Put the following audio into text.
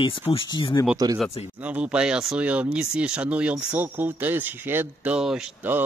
Spuścizny motoryzacyjnej. Znowu pajasują, nic nie szanują, Sokół to jest świętość, to.